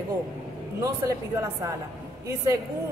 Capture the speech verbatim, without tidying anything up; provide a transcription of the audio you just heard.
No se le pidió a la sala. Y según